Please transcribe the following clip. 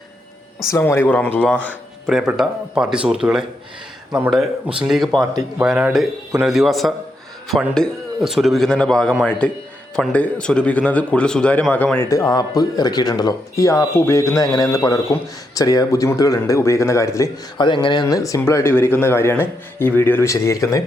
അസ്സലാമു അലൈക്കും വറഹ്മത്തുള്ളാഹി. പ്രിയപ്പെട്ട പാർട്ടി സുഹൃത്തുക്കളെ, നമ്മുടെ മുസ്ലിം ലീഗ് പാർട്ടി വയനാട് പുനരധിവാസ ഫണ്ട് സ്വരൂപിക്കുന്നതിന്റെ ഭാഗമായിട്ട് ഫണ്ട് സ്വരൂപിക്കുന്നത് കൂടുതൽ സുതാര്യമാക്കാൻ വേണ്ടിയിട്ട് ആപ്പ് ഇറക്കിയിട്ടുണ്ടല്ലോ. ഈ ആപ്പ് ഉപയോഗിക്കുന്നത് എങ്ങനെയെന്ന് പലർക്കും ചെറിയ ബുദ്ധിമുട്ടുകളുണ്ട് ഉപയോഗിക്കുന്ന കാര്യത്തിൽ. അതെങ്ങനെയെന്ന് സിമ്പിളായിട്ട് വിവരിക്കുന്ന കാര്യമാണ് ഈ വീഡിയോയിൽ വിശദീകരിക്കുന്നത്.